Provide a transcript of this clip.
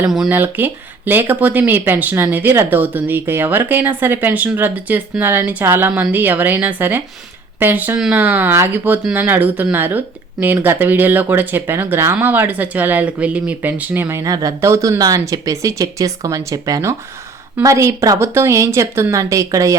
3 నెలలకి, లేకపోతే మీ పెన్షన్ అనేది రద్దు అవుతుంది. ఇక ఎవరికైనా సరే పెన్షన్ రద్దు చేస్తున్నారని చాలామంది ఎవరైనా సరే పెన్షన్ ఆగిపోతుందని అడుగుతున్నారు. నేను గత వీడియోలో కూడా చెప్పాను, గ్రామ వార్డు సచివాలయాలకు వెళ్ళి మీ పెన్షన్ ఏమైనా రద్దు అవుతుందా అని చెప్పేసి చెక్ చేసుకోమని చెప్పాను. మరి ప్రభుత్వం ఏం చెప్తుందంటే ఇక్కడ